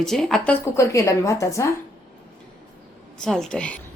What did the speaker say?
आत्ताच कुकर केला मी भाताचा. चालतंय.